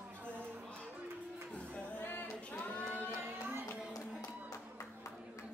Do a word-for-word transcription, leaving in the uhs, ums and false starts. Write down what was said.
Place without a care in the world.